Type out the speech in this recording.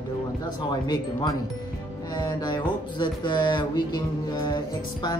Do, and that's how I make the money. And I hope that we can expand.